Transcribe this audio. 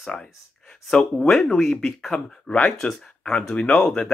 Eyes. So when we become righteous, and we know that